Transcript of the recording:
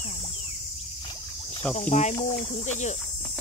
ชอบกิน ต้องบ่ายโมงถึงจะเยอะ